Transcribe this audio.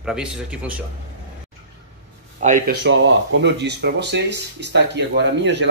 Para ver se isso aqui funciona. Aí, pessoal, ó, como eu disse para vocês, está aqui agora a minha geladeira.